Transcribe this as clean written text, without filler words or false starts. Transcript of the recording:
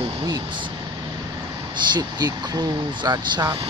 Weeks. Shit get closed, I chop.